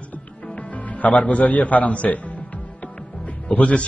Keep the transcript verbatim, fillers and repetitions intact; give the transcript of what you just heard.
خبرگزاری فرانسه. اپوزیسیون.